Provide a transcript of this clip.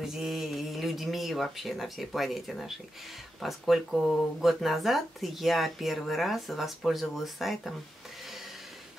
Друзей и людьми вообще на всей планете нашей. Поскольку год назад я первый раз воспользовалась сайтом.